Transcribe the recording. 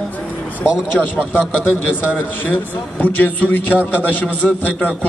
Balıkçı açmak da hakikaten cesaret işi. Bu cesur iki arkadaşımızı tekrar